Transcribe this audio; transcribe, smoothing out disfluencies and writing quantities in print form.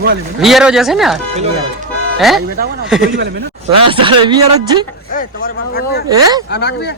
વીઆરઓ જશે ને? હે, હા, તારે વીઆરઓ જ છે. હે.